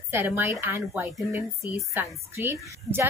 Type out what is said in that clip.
Ceramide and Vitamin C sunscreen.